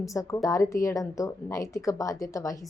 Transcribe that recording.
హింసకు దారితీయడంతో నైతిక బాధ్యత వహిస్తూ.